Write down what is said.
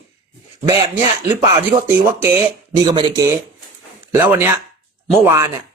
แบบเนี้ยหรือเปล่าที่เขาตีว่าเก๊นี่ก็ไม่ได้เก๊ แล้ววันเนี้ยเมื่อวานเนี่ย